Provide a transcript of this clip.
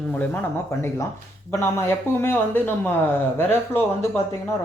மூலயமா நம்ம பண்ணிக்கலாம். இப்போ நம்ம எப்பவுமே வந்து நம்ம வெராஃப்ளோ வந்து பார்த்திங்கன்னா.